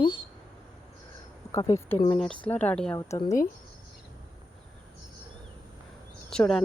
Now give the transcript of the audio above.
ఒక 15 మినిట్స్లో రెడీ అవుతుంది. చూడండి.